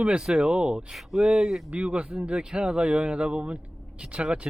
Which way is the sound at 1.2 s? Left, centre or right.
Centre.